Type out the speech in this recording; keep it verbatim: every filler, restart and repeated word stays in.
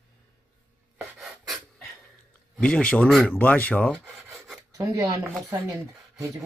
미정 씨 오늘 뭐 하셔? 존경하는 목사님 돼지고.